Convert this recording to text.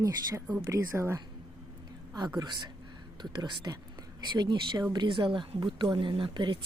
Ще обрізала агрус, тут росте. Сьогодні ще обрізала бутони на перед.